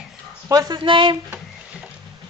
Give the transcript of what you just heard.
What's his name?